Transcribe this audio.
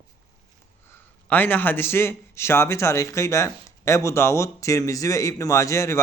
Aynı hadisi Şabi tarikıyla Ebu Davud, Tirmizi ve İbn Mace rivayet.